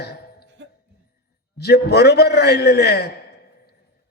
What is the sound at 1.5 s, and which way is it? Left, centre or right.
A man's voice, left.